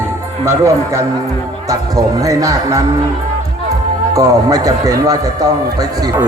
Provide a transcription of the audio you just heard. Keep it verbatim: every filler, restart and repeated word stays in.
มาร่วมกันตัดผมให้นาคนั้น ก็ไม่จำเป็นว่าจะต้องไปฉีด